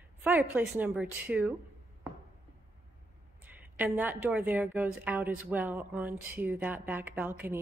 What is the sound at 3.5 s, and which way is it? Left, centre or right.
A woman's voice, centre.